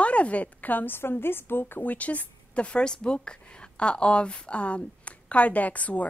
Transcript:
Lot of it comes from this book, which is the first book of Kardec's work.